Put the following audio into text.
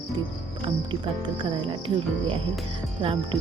ती आमटी पातळ करायला ठेवलेली आहे. तर आमटी.